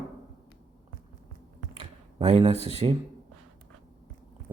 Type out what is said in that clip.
마이너스 10.